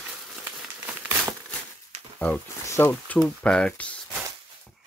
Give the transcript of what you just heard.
Okay, so two packs.